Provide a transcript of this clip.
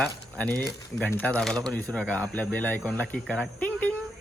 आणि घंटा दाबायला पण विसरू नका. आपल्या बेल आयकॉनला क्लिक करा, टिंग टिंग.